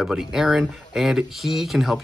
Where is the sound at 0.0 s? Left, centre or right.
Centre.